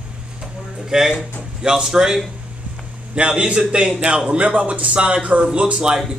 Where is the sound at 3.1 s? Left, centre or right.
Right.